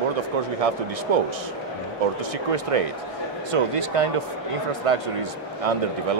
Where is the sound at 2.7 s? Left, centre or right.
Right.